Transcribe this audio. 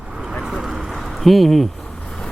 হুম হুম।